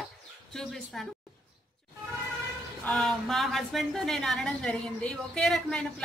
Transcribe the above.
చూపిస్తాను. మా హస్బెండ్తో నేను అనడం జరిగింది, ఒకే రకమైన.